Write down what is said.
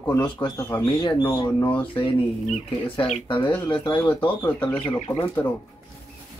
Conozco a esta familia, no sé ni qué, o sea, tal vez les traigo de todo, pero tal vez se lo comen, pero.